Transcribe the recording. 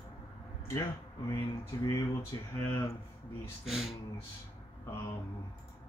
Yeah, I mean, to be able to have these things.